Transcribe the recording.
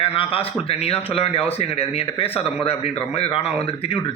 நான் காசு கொடுத்தேன், நீ தான் சொல்ல வேண்டிய அவசியம் கிடையாது, நீ என்கிட்ட பேசாத முத அப்படின்ற மாதிரி ராணா வந்து திட்டி விட்டுருச்சு.